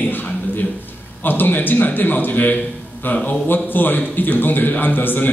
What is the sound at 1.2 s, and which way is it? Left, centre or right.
A man's voice, left.